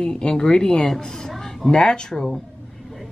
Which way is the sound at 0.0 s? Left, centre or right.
Left.